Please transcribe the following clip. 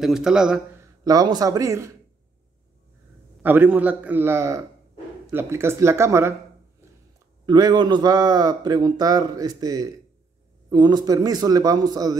Tengo instalada. La vamos a abrir. Abrimos la cámara. Luego nos va a preguntar unos permisos. Le vamos a